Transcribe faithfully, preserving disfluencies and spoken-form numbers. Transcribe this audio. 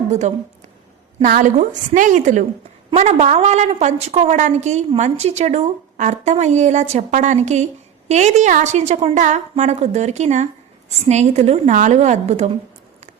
అద్భుతం. నాలుగు, స్నేహితులు. మన భావాలను పంచుకోవడానికి, మంచి చెడు అర్థమయ్యేలా చెప్పడానికి, ఏది ఆశించకుండా మనకు దొరికిన స్నేహితులు నాలుగో అద్భుతం.